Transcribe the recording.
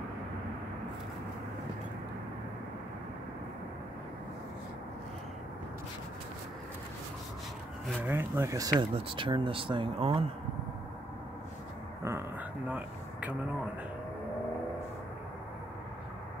Alright, like I said, let's turn this thing on. Not coming on.